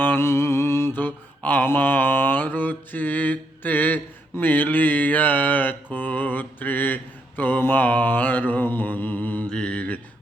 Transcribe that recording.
গন্ধ আমার চিত্তে মিলিয়া একত্রে তোমার মন্দির।